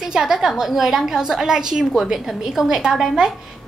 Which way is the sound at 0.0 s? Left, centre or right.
Centre.